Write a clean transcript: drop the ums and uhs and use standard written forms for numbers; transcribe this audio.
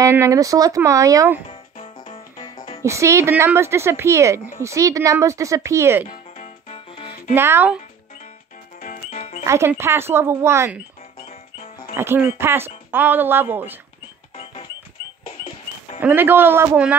And I'm going to select Mario. You see, the numbers disappeared. You see, the numbers disappeared. Now, I can pass level 1. I can pass all the levels. I'm going to go to level 9.